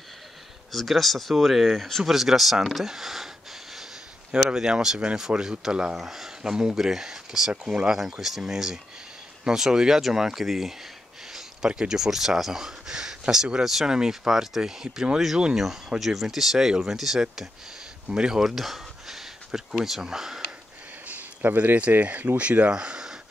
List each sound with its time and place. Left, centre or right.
0.7 s speech: centre
4.5 s speech: centre
5.9 s speech: centre
11.3 s a sound: centre
11.8 s speech: centre
18.4 s speech: centre
21.1 s a sound: right
22.0 s speech: right